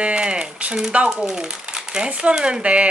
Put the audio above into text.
준다고 했었는데.